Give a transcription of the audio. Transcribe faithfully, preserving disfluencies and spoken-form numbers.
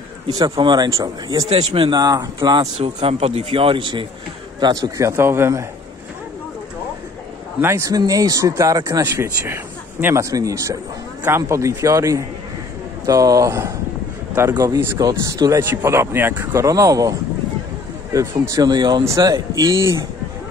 I sok pomarańczowy. Jesteśmy na placu Campo di Fiori, czyli placu kwiatowym. Najsłynniejszy targ na świecie. Nie ma słynniejszego. Campo di Fiori to targowisko od stuleci, podobnie jak Koronowo, funkcjonujące i